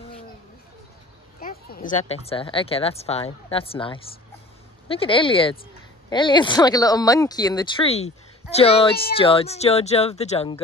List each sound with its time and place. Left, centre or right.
1.4 s speech: left